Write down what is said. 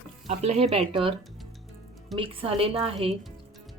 आपलं हे batter mix झालेलं आहे.